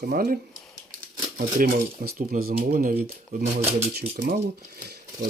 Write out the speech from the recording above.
Каналі. Отримав наступне замовлення від одного з глядачів каналу.